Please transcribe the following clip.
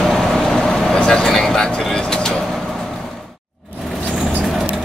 Biasa sing nang Tajur wis iso.